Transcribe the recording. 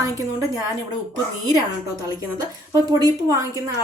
വാങ്ങിക്കുന്നതുകൊണ്ട് ഞാനിവിടെ ഉപ്പ് നീരാണ് കേട്ടോ തളിക്കുന്നത്. അപ്പോൾ പൊടിയുപ്പ് വാങ്ങിക്കുന്ന